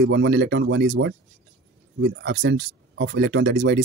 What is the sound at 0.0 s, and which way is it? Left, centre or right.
Speech, right.